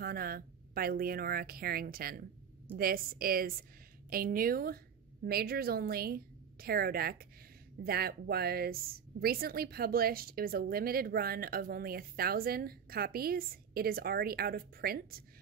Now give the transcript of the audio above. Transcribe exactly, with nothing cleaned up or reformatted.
By Leonora Carrington. This is a new majors only tarot deck that was recently published. It was a limited run of only a thousand copies. It is already out of print.